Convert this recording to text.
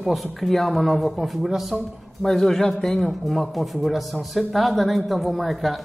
Posso criar uma nova configuração, mas eu já tenho uma configuração setada, né? Então vou marcar.